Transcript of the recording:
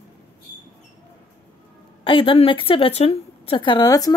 أيضا مكتبة تكررت.